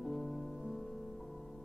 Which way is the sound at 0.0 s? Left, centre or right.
Centre.